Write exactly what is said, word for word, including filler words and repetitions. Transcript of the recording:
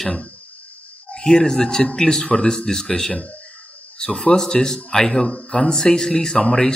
Here is the checklist for this discussion. So first is, I have concisely summarized.